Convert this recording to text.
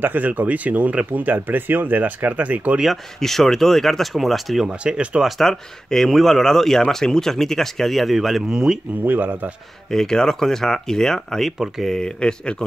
Contagios del COVID, sino un repunte al precio de las cartas de Ikoria y sobre todo de cartas como las Triomas, ¿eh? Esto va a estar muy valorado y además hay muchas míticas que a día de hoy valen muy, muy baratas. Quedaros con esa idea ahí porque es el